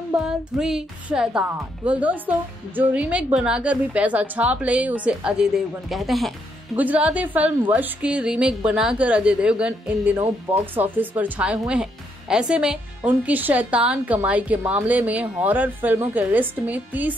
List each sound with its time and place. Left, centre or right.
0.2 s speech: centre